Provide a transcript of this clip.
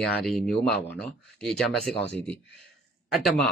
ရာတွေမျိုးမှာပေါ့နော် ဒီအကြမ်းဖက်စစ်ကောင်စီဒီ အတ္တမ